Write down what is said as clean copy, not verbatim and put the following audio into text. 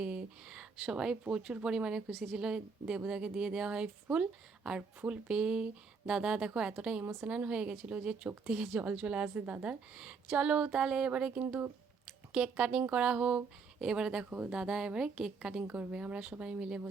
সবাই প্রচুর পরিমাণে খুশি ছিল। দেবুদাকে দিয়ে দেওয়া হয় ফুল, আর ফুল পেয়েই দাদা দেখো এতটা ইমোশনাল হয়ে গেছিলো যে চোখ থেকে জল চলে আসে দাদার। চলো তাহলে এবারে কিন্তু কেক কাটিং করা হোক। এবারে দেখো দাদা এবারে কেক কাটিং করবে, আমরা সবাই মিলে।